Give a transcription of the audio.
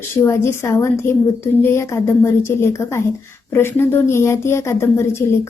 शिवाजी सावंत हे मृत्युंजय या कादंबरीचे लेखक आहेत. प्रश्न 2, ययाती या कादंबरीचे लेखक.